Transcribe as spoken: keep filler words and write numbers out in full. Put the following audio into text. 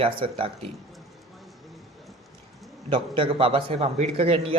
प्रजासत्ताक दिन. डॉक्टर बाबासाहेब आंबेडकर यांनी.